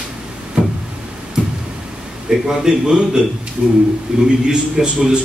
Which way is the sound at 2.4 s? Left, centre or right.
Centre.